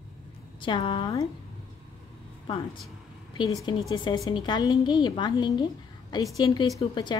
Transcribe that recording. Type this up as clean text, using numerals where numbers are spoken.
4 5, फिर इसके नीचे से ऐसे निकाल लेंगे, ये बांध लेंगे और इस चेन को इसके ऊपर चढ़।